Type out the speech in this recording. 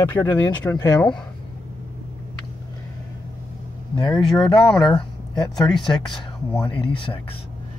Up here to the instrument panel, there's your odometer at 36,186.